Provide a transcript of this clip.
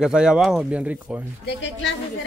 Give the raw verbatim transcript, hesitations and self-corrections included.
Que está allá abajo es bien rico, eh. ¿De qué clase será?